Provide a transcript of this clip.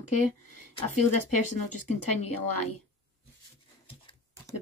Okay? I feel this person will just continue to lie.